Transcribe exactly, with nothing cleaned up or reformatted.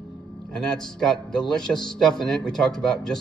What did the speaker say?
And that's got delicious stuff in it we talked about just.